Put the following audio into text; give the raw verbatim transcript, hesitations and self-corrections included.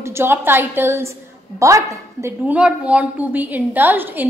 Job titles, but they do not want to be indulged in.